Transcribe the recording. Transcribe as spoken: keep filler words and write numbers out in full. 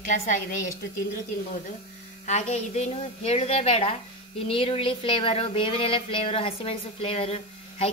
Class ಆಗಿದೆ, ಎಷ್ಟು ತಿಂದರೂ ತಿನ್ಬೋದು. ಹಾಗೆ ಇದೇನು ಹೇಳುವುದೇ ಬೇಡ, ಈ ನೀರುಳ್ಳಿ ಫ್ಲೇವರು, ಬೇವಿನೆಲೆ ಫ್ಲೇವರು, ಹಸಿಮೆಣಸು ಫ್ಲೇವರು.